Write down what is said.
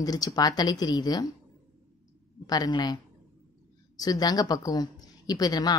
எந்திரிச்சு பார்த்தாலே தெரியுது பாருங்களேன். ஸோ இதாங்க பக்குவம். இப்போ இதை நம்ம